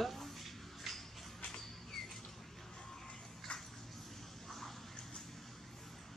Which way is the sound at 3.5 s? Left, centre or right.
Left.